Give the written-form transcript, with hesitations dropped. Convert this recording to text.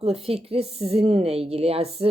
Fikri sizinle ilgili. Yani size